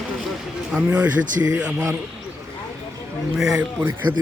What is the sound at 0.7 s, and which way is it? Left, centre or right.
Speech, centre.